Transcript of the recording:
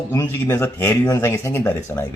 움직이면서 대류 현상이 생긴다 그랬잖아요.